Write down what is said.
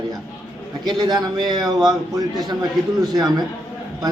કેટલી દાન અમે પોલીસ સ્ટેશનમાં કીધેલું છે અમે. પણ.